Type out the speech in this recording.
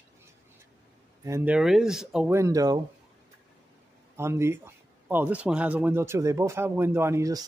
And there is a window on the, oh, this one has a window too. They both have a window on either